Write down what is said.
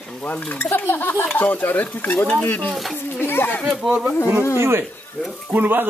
Chon ca re tutu ngo nyamedi. Kuno iwe. Kuno ba.